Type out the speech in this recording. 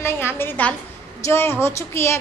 यहाँ मेरी दाल जो है हो चुकी है।